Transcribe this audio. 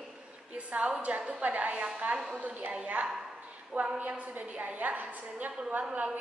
Pisau jatuh pada ayakan untuk diayak. Uang yang sudah diayak hasilnya keluar melalui